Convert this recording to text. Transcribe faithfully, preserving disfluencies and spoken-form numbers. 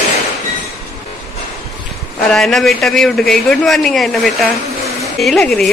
और आयना बेटा भी उठ गई। गुड मॉर्निंग आयना बेटा। ये लग रही है।